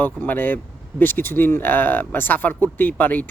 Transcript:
মানে বেশ কিছুদিন সাফার করতেই পারে।